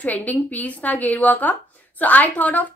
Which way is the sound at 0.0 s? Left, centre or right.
Left.